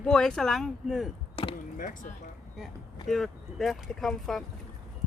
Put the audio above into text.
Bor ikke så langt ned. Så man mærke sig frem. Ja, det var, ja, det kom frem.